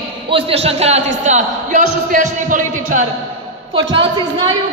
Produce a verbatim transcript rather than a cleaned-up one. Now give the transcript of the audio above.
Uspješan karatista, još uspješniji političar. Fočaci znaju.